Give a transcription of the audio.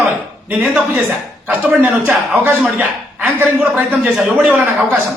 నేనేం తప్పు చేశా? కష్టపడి నేను వచ్చా, అవకాశం అడిగా, యాంకరింగ్ కూడా ప్రయత్నం చేశా, ఎవడి వల్ల నాకు అవకాశం?